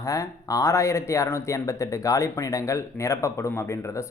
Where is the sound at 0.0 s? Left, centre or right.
Left.